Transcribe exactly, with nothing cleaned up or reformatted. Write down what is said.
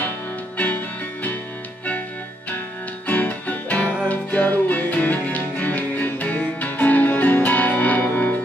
But I've got a way of making things work.